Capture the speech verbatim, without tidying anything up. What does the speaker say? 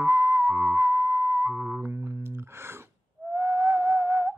(no speech)